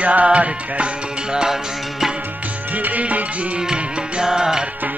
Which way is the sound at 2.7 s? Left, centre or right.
Right.